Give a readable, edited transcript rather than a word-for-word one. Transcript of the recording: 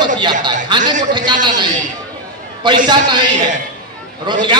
बतियाता है, खाने को ठिकाना नहीं है, पैसा नहीं है, रोजगार।